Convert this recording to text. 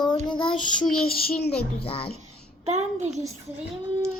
Sonra da şu yeşil de güzel. Ben de göstereyim.